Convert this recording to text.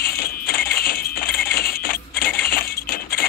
(no speech)